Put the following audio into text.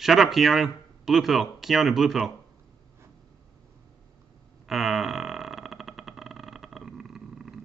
Shut up, Keanu. Blue pill. Keanu, blue pill.